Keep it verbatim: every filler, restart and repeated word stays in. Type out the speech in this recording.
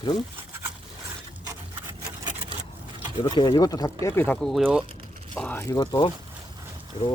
그럼 이렇게 이것도 다 깨끗이 닦고요. 아, 이것도.